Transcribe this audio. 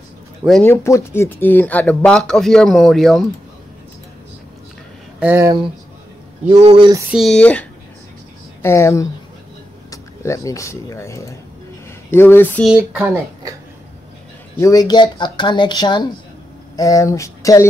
When you put it in at the back of your modem, you will see, let me see right here. You will see connect. You will get a connection telling.